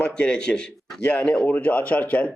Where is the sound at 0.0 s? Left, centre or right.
Centre.